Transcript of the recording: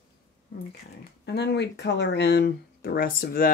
Okay, and then we'd color in the rest of that.